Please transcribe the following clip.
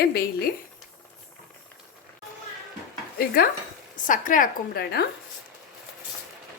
ಬೇಯಲಿ. ಈಗ ಸಕ್ಕರೆ ಹಾಕ್ಕೊಂಬಿಡೋಣ.